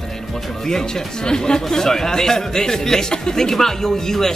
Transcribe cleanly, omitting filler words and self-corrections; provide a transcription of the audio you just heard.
And watch another VHS. Sorry, what's that? Sorry, this. Think about your